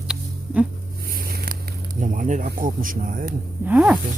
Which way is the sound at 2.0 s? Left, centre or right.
Right.